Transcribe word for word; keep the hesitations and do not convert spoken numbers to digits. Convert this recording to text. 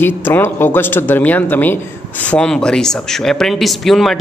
ત્રણ ઓગસ્ટ દરમિયાન તમે ફોર્મ ભરી શકશો. એપ્રેન્ટિસ પ્યુન માટે.